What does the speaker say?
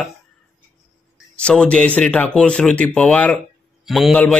सौ जयश्री ठाकूर, श्रुती पवार, Mangalbai.